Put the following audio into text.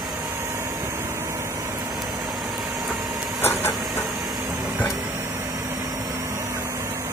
(no speech)